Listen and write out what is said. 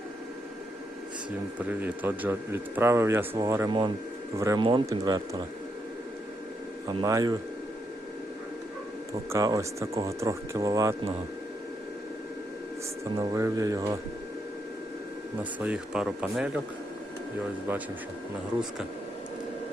Всім привіт! Отже, відправив я свого в ремонт інвертора, а маю поки ось такого 3 кіловатного. Встановив я його на своїх пару панельок. І ось бачимо, що нагрузка.